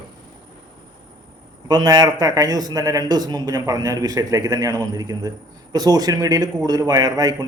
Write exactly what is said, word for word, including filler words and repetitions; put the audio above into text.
അപ്പോൾ നേരത്തെ കഴിഞ്ഞ ദിവസം തന്നെ, രണ്ട് ദിവസം മുമ്പ് ഞാൻ പറഞ്ഞ ഒരു വിഷയത്തിലേക്ക് തന്നെയാണ് വന്നിരിക്കുന്നത്. ഇപ്പോൾ സോഷ്യൽ മീഡിയയിൽ കൂടുതൽ വൈറലായിക്കൊണ്ട്.